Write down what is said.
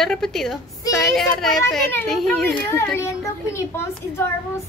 Repetido. Sí, sale ¿se acuerdan que en el otro video de abriendo Pinypons y Doorables?